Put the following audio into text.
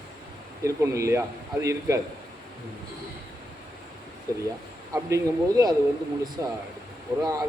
இருக்கணும் இல்லையா? அது இருக்காது. சரியா? அப்படிங்கும்போது அது வந்து முழுசாக எடுக்கும். ஒரு.